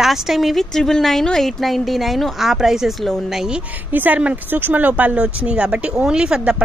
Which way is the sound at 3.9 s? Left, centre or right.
Right.